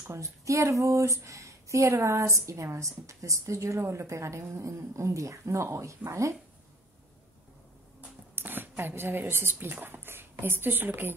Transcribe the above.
Con ciervos, ciervas y demás. Entonces esto yo lo pegaré un día, no hoy, ¿vale? Vale, pues a ver, os explico. Esto es lo que